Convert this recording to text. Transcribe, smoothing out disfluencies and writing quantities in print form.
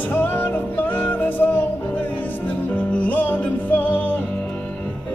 Heart of mine has always been longing for.